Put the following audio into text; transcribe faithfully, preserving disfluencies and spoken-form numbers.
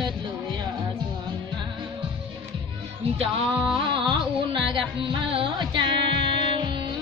Cho un gặp mơ chàng.